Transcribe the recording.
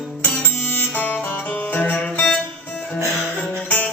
(no speech)